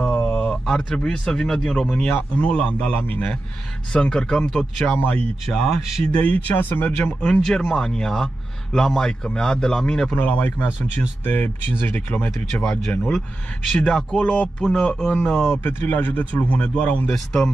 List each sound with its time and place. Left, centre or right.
0.0 s speech: centre
2.0 s speech: left
4.9 s speech: left
5.5 s speech: centre
7.4 s speech: centre
10.1 s speech: centre
12.4 s speech: centre
15.6 s speech: left
17.1 s speech: centre